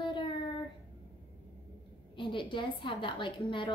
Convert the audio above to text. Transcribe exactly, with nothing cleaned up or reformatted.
Glitter. And it does have that like metal.